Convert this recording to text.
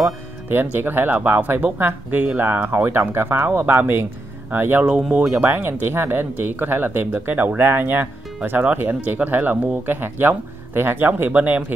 Thì anh chị có thể là vào Facebook ha, ghi là hội trồng cà pháo ba miền, giao lưu mua và bán nha anh chị ha, để anh chị có thể là tìm được cái đầu ra nha. Rồi sau đó thì anh chị có thể là mua cái hạt giống. Thì hạt giống thì bên em thì.